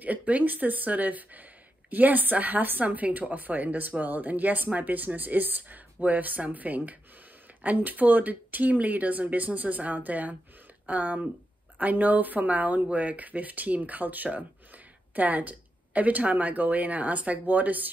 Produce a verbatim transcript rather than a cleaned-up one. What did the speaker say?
It brings this sort of, yes, I have something to offer in this world, and yes, my business is worth something. And for the team leaders and businesses out there, um, I know from my own work with team culture that every time I go in, I ask, like, what is